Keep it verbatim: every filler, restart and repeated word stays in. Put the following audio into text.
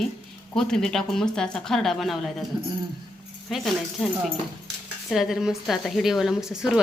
कोथिंबीर टाकून मस्त असा खरडा बनवलाय त्याचा, आहे का नाही छानपैकी. चला तर मस्त आता हिडिओला मस्त सुरुवात.